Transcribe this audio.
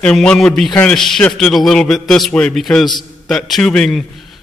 And one would be kind of shifted a little bit this way because that tubing